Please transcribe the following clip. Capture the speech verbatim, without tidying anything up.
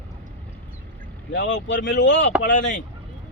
લે હવે ઉપર મેલું હો, પડે નહીં.